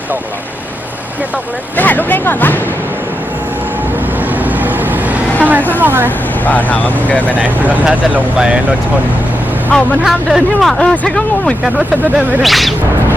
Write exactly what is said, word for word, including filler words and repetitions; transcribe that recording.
ตกหรอ อย่าตกเลย ไปถ่ายรูปเล่นก่อนปะทำไมคุณมองอะไร เปล่าถามว่ามึงเดินไปไหนแล้วถ้าจะลงไปรถชน อ๋อมันห้ามเดินนี่หว่า เออ ฉันก็งงเหมือนกันว่าฉันจะเดินไปไหน